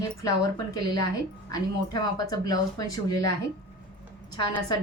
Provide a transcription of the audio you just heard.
हे फ्लावर पण केलेलं आहे आणि मोठ्या मापाचा ब्लाऊज पण शिवलेला आहे. छान असा.